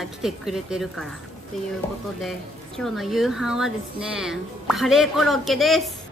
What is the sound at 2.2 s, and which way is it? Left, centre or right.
Speech, centre.